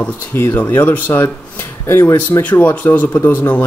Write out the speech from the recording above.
The T's on the other side. Anyway, so make sure to watch those. I'll put those in a link.